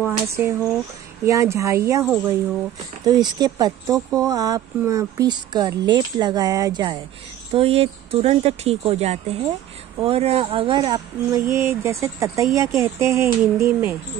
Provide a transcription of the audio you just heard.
मुहासे हो या झाइयाँ हो गई हो तो इसके पत्तों को आप पीस कर लेप लगाया जाए तो ये तुरंत ठीक हो जाते हैं। और अगर आप ये जैसे ततैया कहते हैं हिंदी में,